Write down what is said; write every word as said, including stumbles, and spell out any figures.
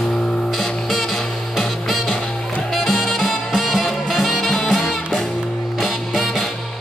(no speech)